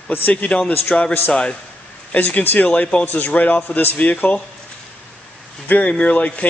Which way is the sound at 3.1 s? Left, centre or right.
Left.